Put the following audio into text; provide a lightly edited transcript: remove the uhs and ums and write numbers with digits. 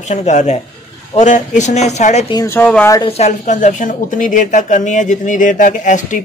कर रहा है। और इसने 350 वाट सेल्फ कंजप्शन उतनी देर तक करनी है जितनी देर तक ST।